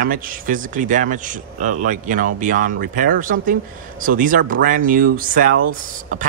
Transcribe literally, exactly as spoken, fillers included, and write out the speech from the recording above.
Damaged, physically damaged, uh, like, you know, beyond repair or something. So these are brand new cells, uh,